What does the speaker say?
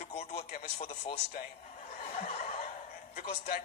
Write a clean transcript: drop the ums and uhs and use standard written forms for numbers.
To go to a chemist for the first time. Because that